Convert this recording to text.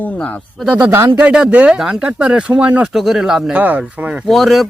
আছে। দাদা ধান কাইটা দে, ধান কাটপারে সময় নষ্ট করে লাভ নাই। হ্যাঁ, সময় নষ্ট। পরে।